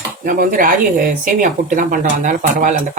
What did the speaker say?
நம்ம வந்து ராகி சேமியா புட்டு தான் பண்ணுறோம், அதனால பரவாயில்ல அந்த.